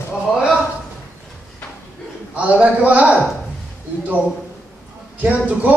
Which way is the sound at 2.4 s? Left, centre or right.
Right.